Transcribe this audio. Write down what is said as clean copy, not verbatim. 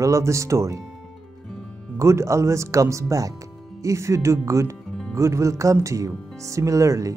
Moral of the story: good always comes back. If you do good, good will come to you. Similarly,